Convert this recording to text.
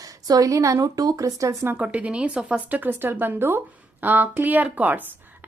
So ಇಲ್ಲಿ ನಾನು two crystals ನ ಕೊಟ್ಟಿದ್ದೀನಿ. So first crystal ಬಂದು ಕ್ಲಿಯರ್ ಕ್ವಾರ್ಟ್ಸ್.